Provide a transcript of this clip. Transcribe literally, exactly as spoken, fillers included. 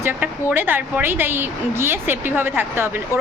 একটা করে তারপরেই তাই গিয়ে সেফটিভাবে থাকতে হবে।